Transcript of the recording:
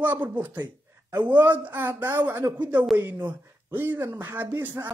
Waa burburtay. Awood aan dhaawacna ku daweyno, ciidan maxaabiisna.